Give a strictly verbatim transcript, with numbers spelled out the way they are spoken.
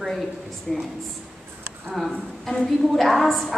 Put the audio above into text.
Great experience. Um, and if people would ask,